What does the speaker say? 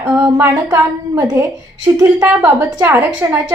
मानकांमध्ये शिथिलताबाबतच्या आरक्षणाच्या.